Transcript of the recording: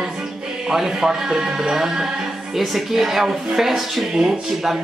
Olha foto preto e branco. Esse aqui é o Fastbook da